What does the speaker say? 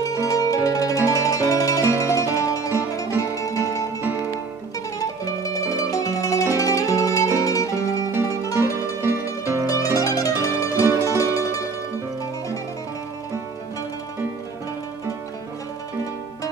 (no speech)